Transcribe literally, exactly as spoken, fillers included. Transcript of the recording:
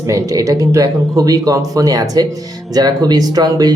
এটা কিন্তু এখন খুবই কম ফোনে আছে। যারা খুবই স্ট্রং বিল্ড।